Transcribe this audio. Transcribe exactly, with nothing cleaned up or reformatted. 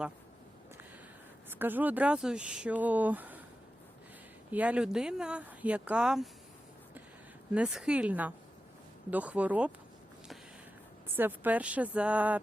Скажу одразу, що я людина, яка не схильна до хвороб. Це вперше за